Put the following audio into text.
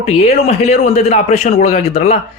7 ಮಹಿಳೆಯರು ಒಂದೇ ದಿನ ಆಪರೇಷನ್ ಒಳಗಾಗಿದ್ರಲ್ಲ.